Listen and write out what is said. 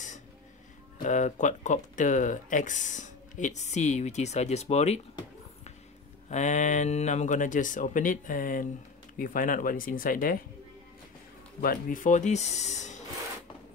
Quadcopter X8C, which is I just bought it, and I'm gonna just open it and we find out what is inside there. But before this,